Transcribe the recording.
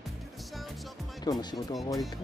今日の仕事は終わりと。